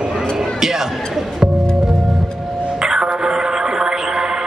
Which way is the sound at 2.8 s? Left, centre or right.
Centre.